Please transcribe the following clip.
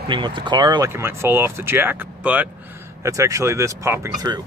With the car, like it might fall off the jack, but that's actually this popping through.